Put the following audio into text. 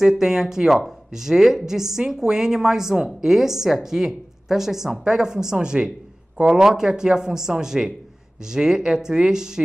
Você tem aqui, ó, g de 5n mais 1. Esse aqui, presta atenção, pega a função g. Coloque aqui a função g. G é 3x.